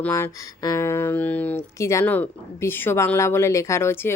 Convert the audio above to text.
তোমার কি জানো বিশ্ব বাংলা বলে লেখা রয়েছে।